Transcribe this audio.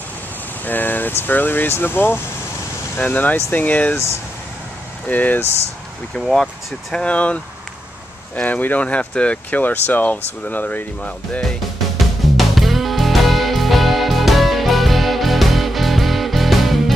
And it's fairly reasonable. And the nice thing is we can walk to town and we don't have to kill ourselves with another 80-mile day.